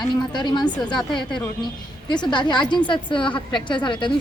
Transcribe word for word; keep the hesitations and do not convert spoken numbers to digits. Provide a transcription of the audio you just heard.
आणि म्हातारी माणसं जाता येते रोडनी, ते सुद्धा आधी आजींचाच हात फ्रॅक्चर झाला त्या दिवशी.